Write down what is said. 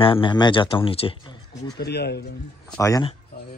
मैं जाता हूँ नीचे। कबूतर ही आएगा। आया ना।